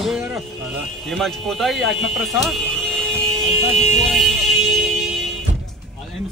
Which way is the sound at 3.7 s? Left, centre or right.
Centre.